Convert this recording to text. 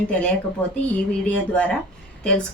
తెలియకపోతే ఈ వీడియో ద్వారా తెలుసు.